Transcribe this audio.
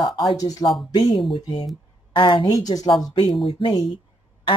I just love being with him and he just loves being with me.